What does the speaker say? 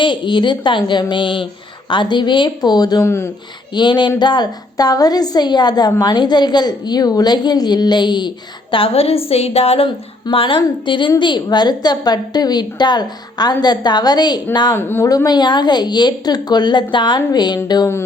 இரு தங்கமே, அதுவே போதும். ஏனென்றால் தவறு செய்யாத மனிதர்கள் இவ்வுலகில் இல்லை. தவறு செய்தாலும் மனம் திருந்தி வருத்தப்பட்டு விட்டால் அந்த தவறை நாம் முழுமையாக ஏற்றுக்கொள்ளத்தான் வேண்டும்.